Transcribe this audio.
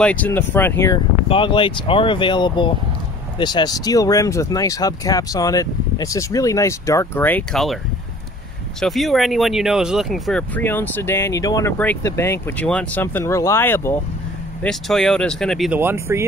Lights in the front here. Fog lights are available. This has steel rims with nice hubcaps on it. It's this really nice dark gray color. So if you or anyone you know is looking for a pre-owned sedan, you don't want to break the bank, but you want something reliable, this Toyota is going to be the one for you.